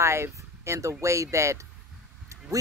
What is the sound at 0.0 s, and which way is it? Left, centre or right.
Speech, right.